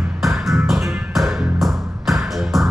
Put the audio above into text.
(no speech)